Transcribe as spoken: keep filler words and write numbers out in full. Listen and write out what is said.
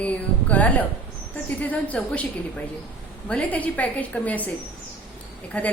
कळालं तर तिथे जाऊन चौकशी केली पाहिजे. भले त्याची पॅकेज कमी असेल एखाद्या.